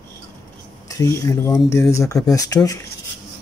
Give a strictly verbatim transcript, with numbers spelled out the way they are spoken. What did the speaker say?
three and one there is a capacitor.